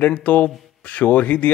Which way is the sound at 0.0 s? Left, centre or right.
Left.